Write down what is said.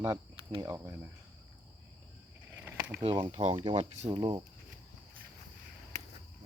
นัดนี่ออกเลยนะ อำเภอวังทองจังหวัดพิษณุโลก